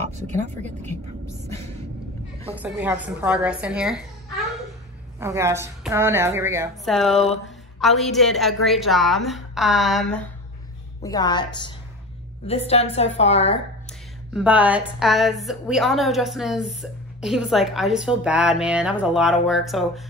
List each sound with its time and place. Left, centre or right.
0.3 s speech: right
2.5 s a woman's voice: centre
5.2 s a woman's voice: centre
14.3 s a woman's voice: centre